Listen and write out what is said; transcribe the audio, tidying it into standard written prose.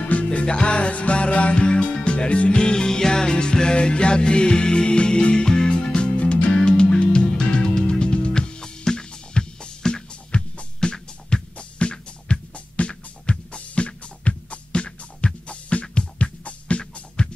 Cerita asmara dari sunyi yang sejati.